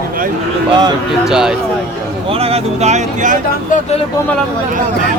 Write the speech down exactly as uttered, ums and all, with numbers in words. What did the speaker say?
বাষট্টি চাই।